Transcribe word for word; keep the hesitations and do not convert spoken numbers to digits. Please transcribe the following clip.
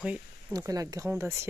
Donc la grande assiette.